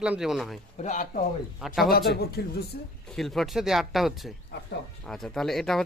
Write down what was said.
দেখলাম যে মনে হয় ওটা আটটা হবে। আটটা হচ্ছে। খিল ফুটছে। খিল ফুটছে দিয়ে আটটা হচ্ছে। আটটা হচ্ছে। আচ্ছা, তাহলে এটা।